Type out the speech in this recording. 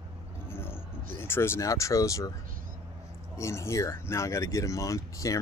You know, the intros and outros are in here. Now I got to get them on camera.